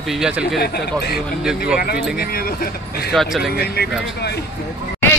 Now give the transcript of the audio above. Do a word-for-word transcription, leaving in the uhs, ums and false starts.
P V R चल के देखते हैं, कॉफ़ी मिल कॉफ़ी पी लेंगे, उसके बाद चलेंगे।